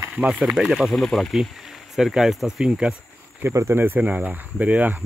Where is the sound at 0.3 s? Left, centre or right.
Centre.